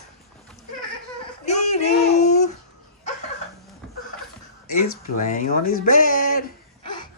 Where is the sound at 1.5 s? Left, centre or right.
Centre.